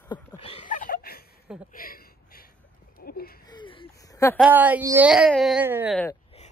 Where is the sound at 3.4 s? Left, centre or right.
Centre.